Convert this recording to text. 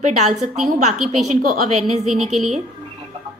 पे डाल सकती हूँ बाकी पेशेंट को अवेयरनेस देने के लिए?